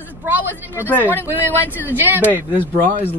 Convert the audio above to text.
This bra wasn't in here this morning when we went to the gym. Babe, this bra is